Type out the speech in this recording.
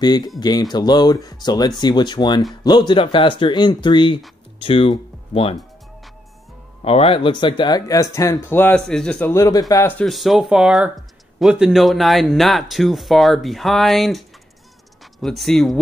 Big game to load. So let's see which one loads it up faster in 3, 2, 1. All right, looks like the S10 Plus is just a little bit faster so far, with the Note 9 not too far behind. Let's see.